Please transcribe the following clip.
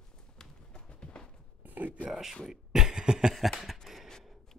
Oh my gosh, wait.